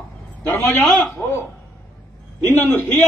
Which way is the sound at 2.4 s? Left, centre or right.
Left.